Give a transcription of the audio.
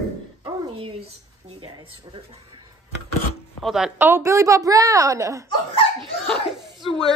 I want to use you guys. Hold on. Oh, Billy Bob Brown! Oh my God. I swear.